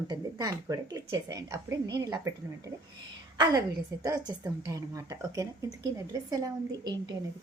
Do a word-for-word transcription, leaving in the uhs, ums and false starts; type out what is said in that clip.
ఉంటుంది, దాన్ని కూడా క్లిక్ చేసేయండి. అప్పుడే నేను ఇలా పెట్టిన వెంటనే అలా వీడియోస్ అయితే వచ్చేస్తూ ఉంటాయన్నమాట. ఓకేనా? ఇంతకీ నా డ్రెస్ ఎలా ఉంది ఏంటి అనేది.